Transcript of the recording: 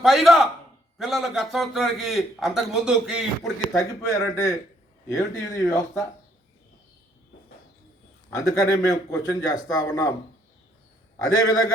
పైగా పిల్లలు గత సంవత్సరానికి అంతకు ముందుకి ఇప్పటికి తగ్గిపోయారంటే ఏమిటి ఇది వ్యవస్థ? అందుకనే మేము క్వశ్చన్ చేస్తూ ఉన్నాం. అదేవిధంగా.